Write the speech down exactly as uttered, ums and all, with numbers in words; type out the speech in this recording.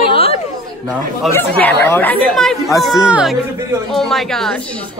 Vlog? No. Oh, this is your vlog? Been in my vlog. I've seen them. Oh my gosh.